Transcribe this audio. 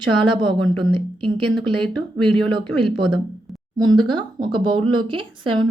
చాలా బాగుంటుంది. ఇంకెందుకు లేటు, వీడియోలోకి వెళ్ళిపోదాం. ముందుగా ఒక బౌల్లోకి 7.